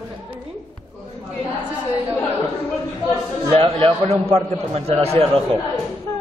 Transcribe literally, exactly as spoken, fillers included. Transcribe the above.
Le, le voy a poner un parte por manchar así de rojo.